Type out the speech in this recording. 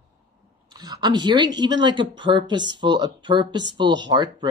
I'm hearing even like a purposeful heartbreak.